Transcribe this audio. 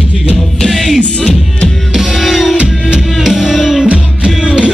To your face.